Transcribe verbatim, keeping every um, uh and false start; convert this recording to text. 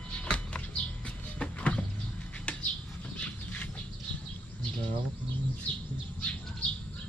Ang lawak ng isip.